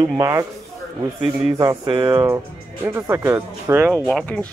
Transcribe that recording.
Mocs, we've seen these on sale. I think it's like a trail walking.